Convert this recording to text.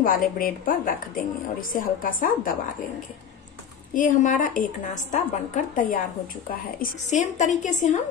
वाले ब्रेड पर रख देंगे और इसे हल्का सा दबा लेंगे। ये हमारा एक नाश्ता बनकर तैयार हो चुका है। इस सेम तरीके से हम